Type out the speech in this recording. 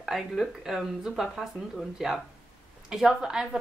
Ein Glück, super passend und ja. Ich hoffe einfach,